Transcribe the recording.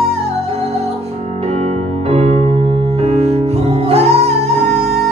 Whoa.